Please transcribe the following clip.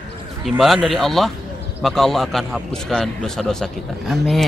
Imbalan dari Allah, maka Allah akan hapuskan dosa-dosa kita. Amin.